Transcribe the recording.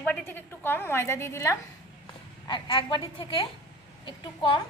এক বাটি থেকে একটু কম ময়দা দিয়ে দিলাম, আর এক বাটি থেকে একটু কম।